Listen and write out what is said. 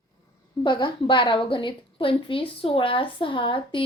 बघा, 12वं गणित, 25, 16, 6, 3.